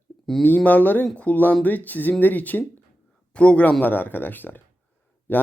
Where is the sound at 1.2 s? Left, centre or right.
Left.